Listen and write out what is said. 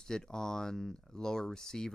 It on lower receiver.